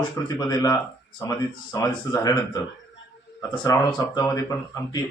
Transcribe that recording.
पौष प्रतिपदेला समाधीस्थ झाल्यानंतर आता श्रावण सप्ताहामध्ये पण आमटी.